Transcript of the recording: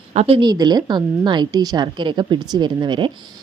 അപ്പോൾ ഇനി ഇതിൽ നന്നായിട്ട് ഈ ശർക്കരയൊക്കെ പിടിച്ച് വരുന്നവരെ